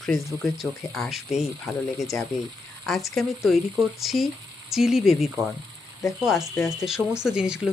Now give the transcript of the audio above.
ফেসবুকের চোখে আসবেই, ভালো লেগে যাবেই। আজকে আমি তৈরি করছি chilli baby corn. দেখো আস্তে আস্তে সমস্ত জিনিসগুলো।